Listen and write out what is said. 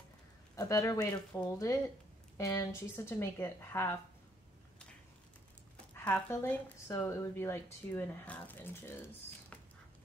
A better way to fold it, and she said to make it half the length, so it would be like 2.5 inches.